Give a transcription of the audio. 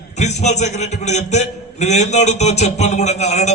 Principal secretary కూడా చెప్తే నువ్వేం అడుగుతావో చెప్పను కూడా అనడం.